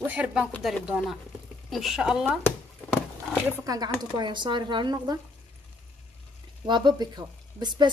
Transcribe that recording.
Waxyar baan ku dari doonaa, insha Allah. Telefonkan gacanta ku hayaa, saari, raali noqda. Waa paprika, basbaas.